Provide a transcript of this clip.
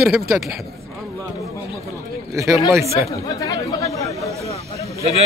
درهم تاع اللحم. الله يسهل.